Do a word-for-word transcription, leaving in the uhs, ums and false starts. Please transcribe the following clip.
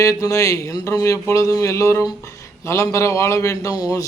துணை. என்றும் எப்பொழுதும் எல்லோரும் நலம் பெற வாழ வேண்டும். ஓம்.